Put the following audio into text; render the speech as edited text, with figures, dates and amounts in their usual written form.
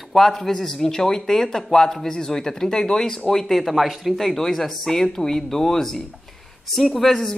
4 vezes 20 é 80, 4 vezes 8 é 32, 80 mais 32 é 112. 5 vezes